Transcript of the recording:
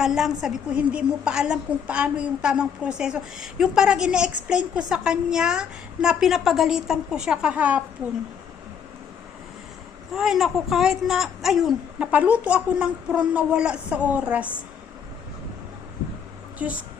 Lang, sabi ko, hindi mo pa alam kung paano yung tamang proseso. Yung parang ine-explain ko sa kanya na pinapagalitan ko siya kahapon. Ay, naku, kahit na, ayun, napaluto ako ng prawn na wala sa oras. Diyos.